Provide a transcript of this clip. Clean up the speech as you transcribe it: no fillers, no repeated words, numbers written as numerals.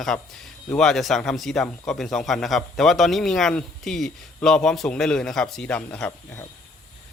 นะครับ หรือว่าจะสั่งทำสีดำก็เป็น 2,000 นะครับ แต่ว่าตอนนี้มีงานที่รอพร้อมส่งได้เลยนะครับ สีดำนะครับนะครับ